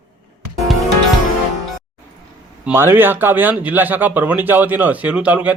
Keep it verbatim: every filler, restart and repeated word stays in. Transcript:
मानवी हक्क अभियान जिल्हा शाखा परभणीच्या वतीनं सेलू तालुक्यात.